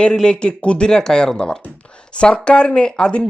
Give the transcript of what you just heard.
തേരിലേക്ക് കുതിര കയറുന്നവർ, സർക്കാരിനെ അതിന്റെ